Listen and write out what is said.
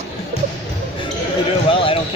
If you do it well, I don't care.